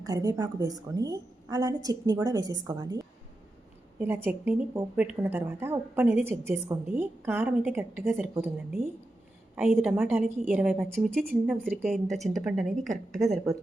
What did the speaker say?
కరివేపాకు వేసుకొని అలానే చట్నీ కూడా వేసేసుకోవాలి. ఇలా చట్నీని పోపు పెట్టుకున్న తర్వాత ఉప్పు అనేది చెక్ చేసుకోండి. కారం అయితే కరెక్ట్గా సరిపోతుందండి. 5 టమాటాలకి 20 పచ్చిమిర్చి, చిన్న ఉసిరికాయ ఇంత చింతపండు అనేది కరెక్ట్గా సరిపోతుంది.